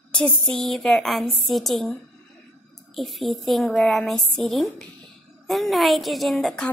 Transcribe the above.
To see where I'm sitting. If you think where am I sitting, then write it in the